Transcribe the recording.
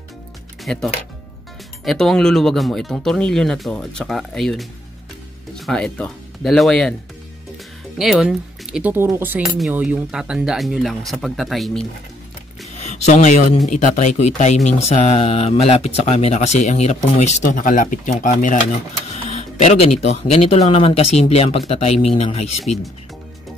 Ito. Ito ang luluwagan mo. Itong tornilyo na to, at saka ayun. Saka ito. Dalawa yan. Ngayon, ituturo ko sa inyo yung tatandaan nyo lang sa pagta-timing. So ngayon, itatry ko i-timing sa malapit sa camera kasi ang hirap pumuesto, nakalapit yung camera, no? Pero ganito lang naman kasimple ang pagta-timing ng high speed.